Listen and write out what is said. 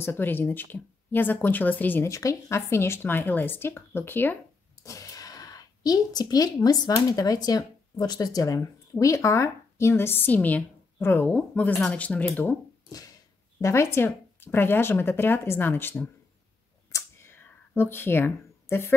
Высоту резиночки. Я закончила с резиночкой. I finished my elastic. Look here. И теперь мы с вами давайте вот что сделаем. We are in the seamy row. Мы в изнаночном ряду. Давайте провяжем этот ряд изнаночным. Look here. The